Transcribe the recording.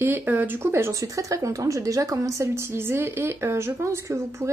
Et du coup, j'en suis très très contente, j'ai déjà commencé à l'utiliser et je pense que vous pourrez